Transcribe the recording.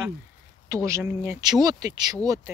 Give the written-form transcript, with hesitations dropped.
Тоже мне. Чё ты, чё ты?